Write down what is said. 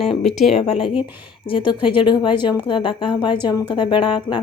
ᱵᱤᱴᱤ ᱟᱡ ᱵᱟᱵᱟ ᱞᱟᱹᱜᱤᱫ, ᱡᱮᱦᱮᱛᱩ ᱠᱷᱟᱹᱡᱟᱹᱲᱤ ᱦᱚᱸ ᱵᱟᱭ ᱡᱚᱢ ᱠᱟᱫᱟ, ᱫᱟᱠᱟ ᱦᱚᱸ ᱵᱟᱭ ᱡᱚᱢ ᱠᱟᱫᱟ, ᱵᱮᱲᱟ ᱟᱠᱟᱱᱟ᱾